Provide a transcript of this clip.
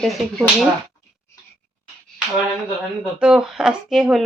খুবই। তো আজকে হলো।